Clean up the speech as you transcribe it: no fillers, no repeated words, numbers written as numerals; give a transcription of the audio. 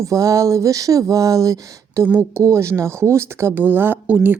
Вишивали, тому кожна хустка була унікальна.